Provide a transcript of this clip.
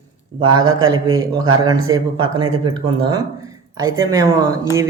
బాగా కలిపి ఒక అరగంట సేపు పక్కనైతే పెట్టుకుందాం. అయితే మేము ఈ